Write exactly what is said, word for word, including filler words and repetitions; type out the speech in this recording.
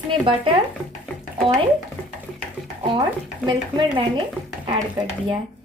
इसमें butter, oil और milkmaid मैंने ऐड कर दिया है।